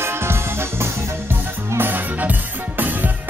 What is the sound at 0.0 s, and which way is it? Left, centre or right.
Music, right.